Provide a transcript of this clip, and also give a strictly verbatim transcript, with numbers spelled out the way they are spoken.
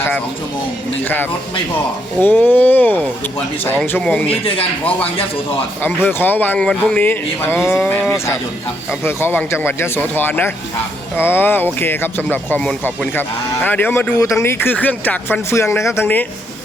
ครับ สองชั่วโมงหนึ่ง ครับ รถไม่พอ โอ้ อุทุมพรพิสัย สองชั่วโมง พรุ่งนี้เจอกันขอวังยโสธร อำเภอขอวังวันพรุ่งนี้ มีวันที่ สิบแปด เมษายนครับ อำเภอขอวังจังหวัดยโสธรนะ ครับ อ๋อโอเคครับสำหรับข้อมูลขอบคุณครับ ครับ อ่าเดี๋ยวมาดูทางนี้คือเครื่องจักรฟันเฟืองนะครับทางนี้